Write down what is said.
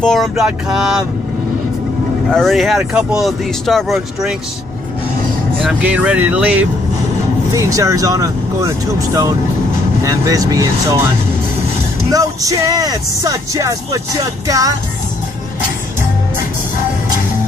Forum.com. I already had a couple of these Starbucks drinks, and I'm getting ready to leave Phoenix, Arizona, going to Tombstone and Bisbee and so on. No chance, such as what you got.